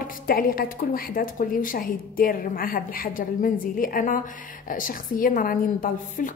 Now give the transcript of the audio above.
في التعليقات كل وحده تقول لي واش راهي دير مع هذا الحجر المنزلي. أنا شخصيا راني نضل في.